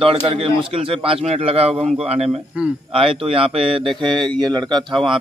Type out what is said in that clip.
दौड़ करके मुश्किल से 5 मिनट लगा होगा उनको आने में। आए तो यहाँ पे देखे ये लड़का था वहाँ।